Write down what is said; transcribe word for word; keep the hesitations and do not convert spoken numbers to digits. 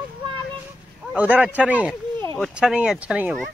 उधर अच्छा नहीं है, अच्छा नहीं है, अच्छा नहीं है वो।